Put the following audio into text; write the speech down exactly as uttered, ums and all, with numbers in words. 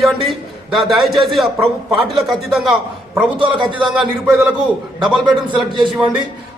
ఇవ్వండి. ద- దయచేసి ఆ ప్రభు పార్టీలకు అతీతంగా, ప్రభుత్వాలకు అతీతంగా నిరుపేదలకు double bedroom select చేసి ఇవ్వండి.